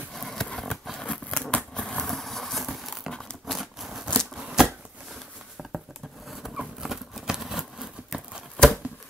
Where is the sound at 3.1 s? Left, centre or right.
Centre.